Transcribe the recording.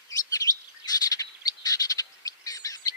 (no speech)